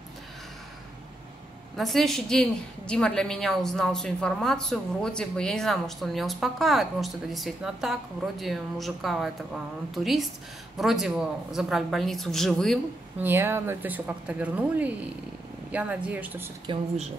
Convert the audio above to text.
На следующий день Дима для меня узнал всю информацию, вроде бы, я не знаю, может, он меня успокаивает, может, это действительно так, вроде мужика этого, он турист, вроде его забрали в больницу живым, не, ну, то есть его как-то вернули, и я надеюсь, что все-таки он выжил.